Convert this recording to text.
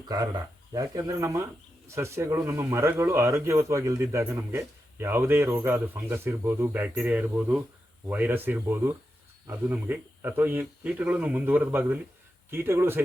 ಕಾರಣ. ಯಾಕೆಂದರೆ ನಮ್ಮ ಸಸ್ಯಗಳು, ನಮ್ಮ ಮರಗಳು ಆರೋಗ್ಯವಂತವಾಗಿಲ್ಲದಿದ್ದಾಗ ನಮಗೆ ಯಾವುದೇ ರೋಗ, ಅದು ಫಂಗಸ್ ಇರ್ಬೋದು, ಬ್ಯಾಕ್ಟೀರಿಯಾ ಇರ್ಬೋದು, ವೈರಸ್ ಇರ್ಬೋದು, ಅದು ನಮಗೆ ಅಥವಾ ಈ ಕೀಟಗಳನ್ನು ಮುಂದುವರೆದ ಭಾಗದಲ್ಲಿ ಕೀಟಗಳು ಸಹಿತ.